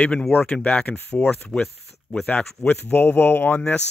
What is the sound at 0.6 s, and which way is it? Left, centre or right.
Speech, left.